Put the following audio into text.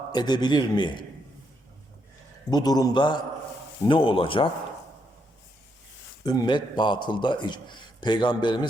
Edebilir mi? Bu durumda ne olacak? Ümmet batılda, Peygamberimiz.